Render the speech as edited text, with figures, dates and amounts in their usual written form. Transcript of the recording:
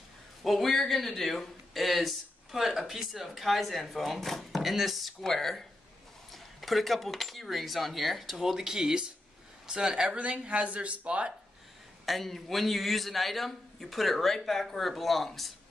What we are going to do is put a piece of Kyzan foam in this square, put a couple key rings on here to hold the keys, so that everything has their spot, and when you use an item, you put it right back where it belongs.